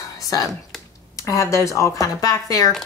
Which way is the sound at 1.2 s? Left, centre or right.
Left.